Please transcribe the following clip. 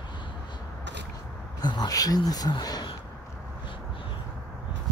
Машины там.